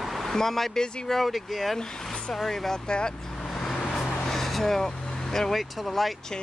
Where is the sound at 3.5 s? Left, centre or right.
Centre.